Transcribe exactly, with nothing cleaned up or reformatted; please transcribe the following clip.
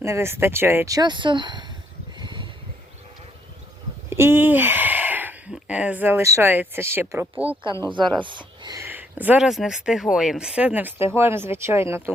Не вистачає часу. І е, залишається ще прополка. Ну, зараз, зараз не встигаємо. Все не встигаємо, звичайно, тому.